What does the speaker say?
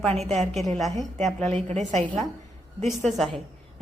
पाणी तयार केलेलं आहे, ते आपल्याला इकडे साईडला दिसतंच आहे.